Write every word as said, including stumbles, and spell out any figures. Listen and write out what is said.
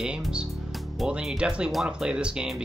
Games? Well, then you definitely want to play this game.